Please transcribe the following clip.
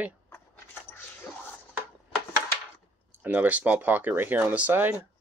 Another small pocket right here on the side.